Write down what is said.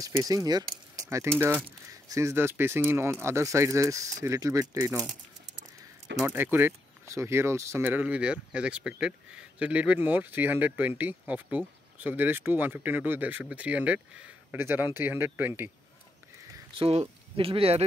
Spacing here, I think since the spacing in on other sides is a little bit, not accurate, so here also some error will be there as expected. So a little bit more, 320 of 2. So if there is 2, 150 into 2, there should be 300, but it's around 320. So little bit error.